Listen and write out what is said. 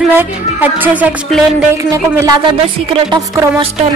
में अच्छे से एक्सप्लेन देखने को मिला था the secret of Chromastone.